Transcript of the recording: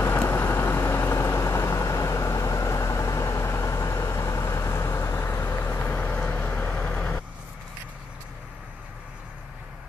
(no speech)